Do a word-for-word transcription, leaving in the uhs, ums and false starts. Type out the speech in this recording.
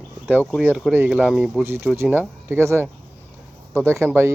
দেও কুরিয়ার করে, এগুলো আমি বুঝি টুঝি না, ঠিক আছে? তো দেখেন ভাই।